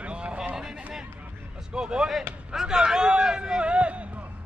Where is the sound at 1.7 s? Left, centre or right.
Centre.